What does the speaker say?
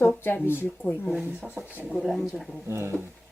복잡이 싫고 이거 서서 시끄러움도 그렇고.